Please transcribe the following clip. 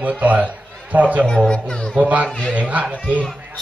Muoz-doic, torv ziangh hoc ประมาณ aengx 5 นาที.